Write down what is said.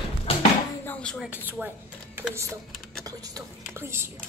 $9 where I can sweat. Please don't. Please don't. Please.